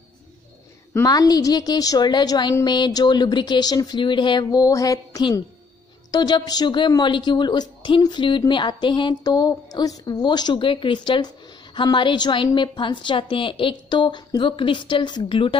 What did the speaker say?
मान लीजिए कि शोल्डर जॉइंट में जो लुब्रिकेशन फ्लूइड है वो है थिन, तो जब शुगर मॉलिक्यूल उस थिन फ्लूइड में आते हैं तो वो शुगर क्रिस्टल्स हमारे जॉइंट में फंस जाते हैं। एक तो वो क्रिस्टल्स।